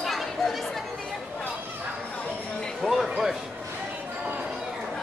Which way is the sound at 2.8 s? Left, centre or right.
Centre.